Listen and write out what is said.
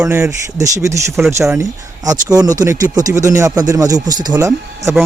ধরনের দেশি বিদেশি ফলের চারা নিয়ে। আজকেও নতুন একটি প্রতিবেদন নিয়ে আপনাদের মাঝে উপস্থিত হলাম এবং।